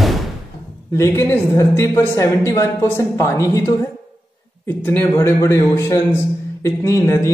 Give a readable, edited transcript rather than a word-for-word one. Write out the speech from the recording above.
लेकिन इस धरती पर 71% पानी ही तो है। इतने बड़े बड़े ओशंस, इतनी नदियां।